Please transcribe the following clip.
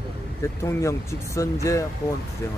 대통령 직선제 호헌투쟁을.